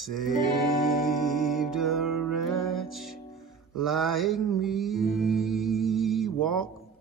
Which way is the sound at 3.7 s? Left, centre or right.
Centre.